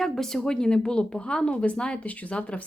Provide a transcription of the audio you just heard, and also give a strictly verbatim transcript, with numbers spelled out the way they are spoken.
Як би сьогодні не було погано, ви знаєте, що завтра.